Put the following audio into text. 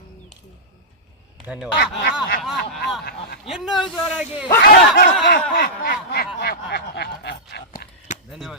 ಧನ್ಯವಾದ. ಇನ್ನೂ ಜೋರಾಗಿ. ಧನ್ಯವಾದ.